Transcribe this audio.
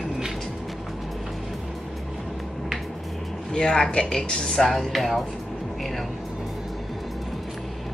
Yeah, I can exercise it off, you know.